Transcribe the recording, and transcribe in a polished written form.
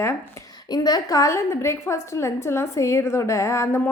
இந்த காலைல இந்த பிரேக்ஃபாஸ்ட் லஞ்செல்லாம் செய்கிறதோட அந்த.